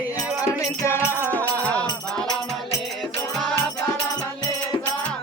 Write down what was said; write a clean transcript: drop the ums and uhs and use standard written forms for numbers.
వర్ణించరా. బాలమల్లేశ బాలమల్లేశ.